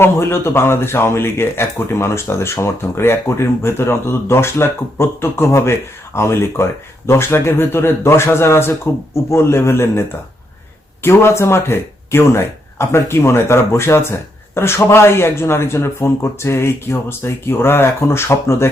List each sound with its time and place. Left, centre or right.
0.0 s speech: left